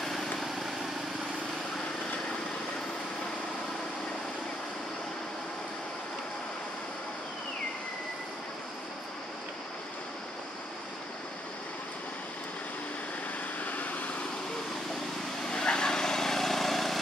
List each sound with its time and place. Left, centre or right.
0.0 s vehicle: centre
13.7 s vehicle: left
15.4 s vehicle: centre